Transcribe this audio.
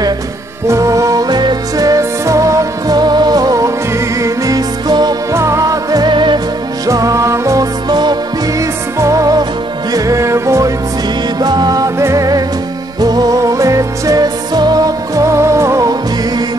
Poleće soko i nisko pade, žalosno pismo djevojci dade. Poleće soko i